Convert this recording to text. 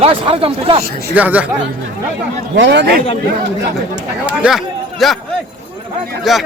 যা, যা, যা, যা, যা।